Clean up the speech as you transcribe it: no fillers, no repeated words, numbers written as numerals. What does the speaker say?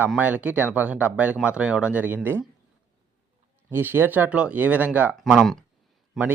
అమ్మాయిలకి, 10% అబ్బాయిలకి మాత్రమే ఇవ్వడం జరిగింది. ఈ షేర్ చాట్లో ఏ విధంగా మనం మనీ